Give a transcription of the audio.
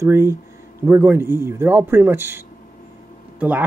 3, We're Going to Eat You. They're all pretty much the last.